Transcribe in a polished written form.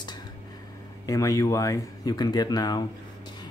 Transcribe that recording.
MIUI you can get now.